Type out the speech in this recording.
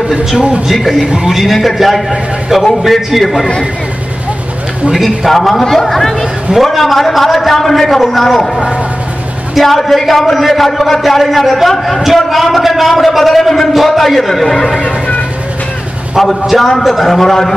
बच्चों जी कही गुरुजी ने कहा जाए कबू बेचिए मत। उनकी का मांग तो मोना मारे महाराज जाम में कबू ना रो त्यार जय का लेखा जोखा त्यारे यहाँ रहता, जो राम के नाम के बदले में मिलतो होता ये दे दो। अब जानत धर्मराज।